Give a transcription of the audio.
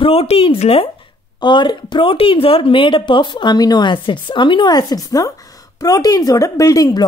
ப்ரோட்டீன்ஸில் proteins are made up of amino acids. Amino acids தான் ப்ரோட்டீன்ஸோட building.